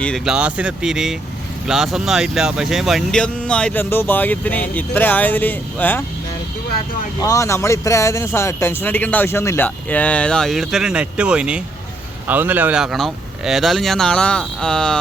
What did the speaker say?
ഇത് ഗ്ലാസ്സിനെത്തീര്, ഗ്ലാസ്സൊന്നും ആയിട്ടില്ല. പക്ഷേ വണ്ടിയൊന്നും ആയിട്ടില്ല. എന്തോ ഭാഗ്യത്തിന് ഇത്ര ആയതിൽ. ആ നമ്മൾ ഇത്ര ആയതിന് ടെൻഷൻ അടിക്കേണ്ട ആവശ്യമൊന്നുമില്ല. ഏതാ ഇവിടുത്തെ നെറ്റ് പോയിനി, അതൊന്ന് ലെവലാക്കണം. ഏതായാലും ഞാൻ നാളെ.